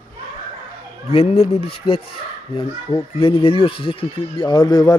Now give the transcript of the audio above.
Güvenilir bir bisiklet, yani o güveni veriyor size çünkü bir ağırlığı var.